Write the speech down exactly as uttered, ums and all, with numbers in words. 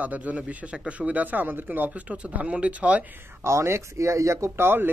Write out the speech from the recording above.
তাদের জন্য বিশেষ একটা সুবিধা আছে। আমাদের কিন্তু অফিসটা হচ্ছে ধানমন্ডি ছয়, অনেক্স ইয়াকুব টাওয়ার।